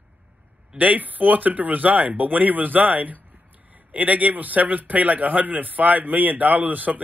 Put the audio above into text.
They forced him to resign. But when he resigned, and they gave him severance pay like $105 million or something.